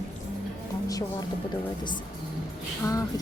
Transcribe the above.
Так, що варто подивитися. Ах,